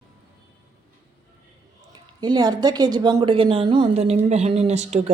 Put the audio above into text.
ಇಲ್ಲಿ ಅರ್ಧ ಕೆಜಿ ಬಂಗುಡೆಗೆ ನಾನು ಒಂದು ನಿಂಬೆ ಹಣ್ಣಿನಷ್ಟು.